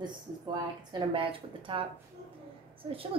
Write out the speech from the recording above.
This is black. It's going to match with the top. So it should look